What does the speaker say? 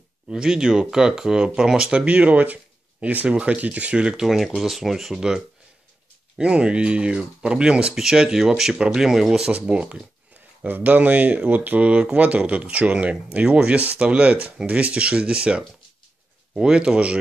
Видео, как промасштабировать, если вы хотите всю электронику засунуть сюда. Ну и проблемы с печатью, и вообще проблемы его со сборкой. Данный вот квадр, вот этот черный, его вес составляет 260. У этого же